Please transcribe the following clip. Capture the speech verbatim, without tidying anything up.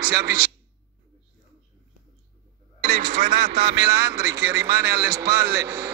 Si avvicina in frenata a Melandri che rimane alle spalle.